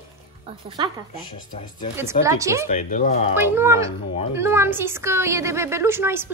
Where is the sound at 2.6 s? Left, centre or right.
Left.